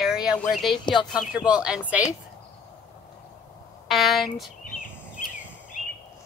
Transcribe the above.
Area where they feel comfortable and safe. And